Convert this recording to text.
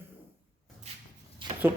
So.